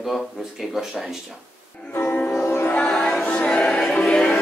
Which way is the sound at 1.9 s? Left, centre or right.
Left.